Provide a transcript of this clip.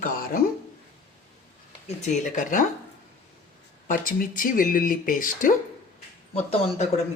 కారం, జీలకర్ర, పచ్చిమిర్చి వెల్లుల్లి పేస్ట్ మొత్తం అంతా కూడా.